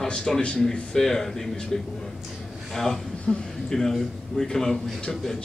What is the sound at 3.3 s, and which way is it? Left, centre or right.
A man's voice, centre.